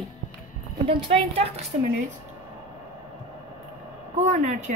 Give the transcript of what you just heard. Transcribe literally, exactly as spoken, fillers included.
En dan tweeëntachtigste minuut. Cornertje.